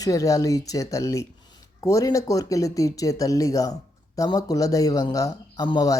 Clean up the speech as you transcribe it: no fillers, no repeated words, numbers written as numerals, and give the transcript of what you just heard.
ఐశ్వర్యాలు ఇచ్చే తల్లి, కోరిన కోర్కెలు తీర్చే తల్లిగా తమ కులదైవంగా అమ్మవారి.